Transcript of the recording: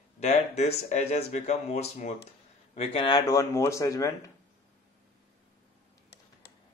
That this edge has become more smooth. We can add one more segment.